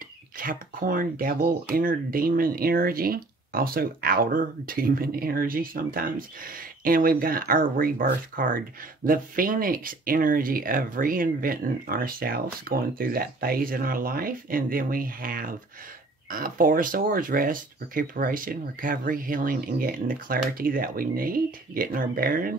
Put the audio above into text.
Capricorn, devil, inner demon energy. Also outer demon energy sometimes. And we've got our rebirth card, the phoenix energy of reinventing ourselves, going through that phase in our life. And then we have Four of Swords, rest, recuperation, recovery, healing, and getting the clarity that we need, getting our bearings.